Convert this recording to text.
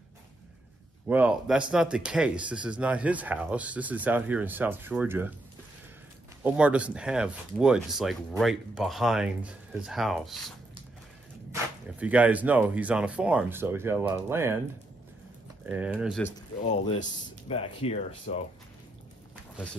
Well, that's not the case. This is not his house. This is out here in South Georgia. Omar doesn't have woods like right behind his house. If you guys know, he's on a farm, so he's got a lot of land. And there's just all this back here, so this